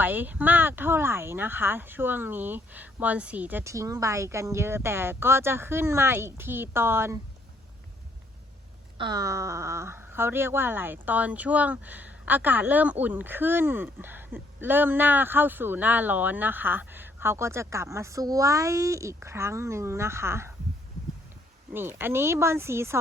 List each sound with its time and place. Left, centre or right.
0.0 s speech: centre
9.0 s speech: centre
21.7 s speech: centre